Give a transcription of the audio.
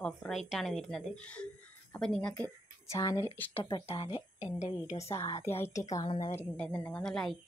ഓഫറായിട്ടാണ് വരുന്നത്. അപ്പോൾ നിങ്ങൾക്ക് ചാനൽ ഇഷ്ടപ്പെട്ടാൽ, എന്റെ വീഡിയോസ് ആദ്യമായിട്ട് കാണുന്നവരുണ്ടെന്നുണ്ടെങ്കിൽ ഒന്ന് ലൈക്ക്.